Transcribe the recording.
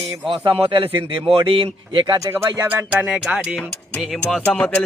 మీ మోసము తెలిసింది మోడీ, ఇక దిగవయ్య వెంటనే గాడి. మీ మోసము.